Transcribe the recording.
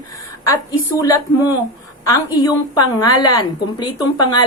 At isulat mo ang iyong pangalan, kumpletong pangalan.